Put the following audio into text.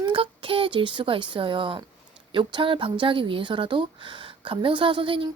심각해질 수가 있어요. 욕창을 방지하기 위해서라도 간병사 선생님.